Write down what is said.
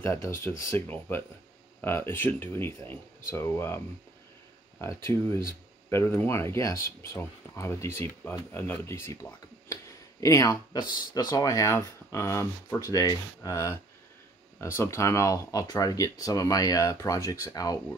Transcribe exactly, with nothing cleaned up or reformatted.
That does to the signal, but uh, it shouldn't do anything. So um, uh, two is better than one, I guess. So I'll have a D C, uh, another D C block. Anyhow, that's that's all I have um, for today. Uh, uh, sometime I'll I'll try to get some of my uh, projects out.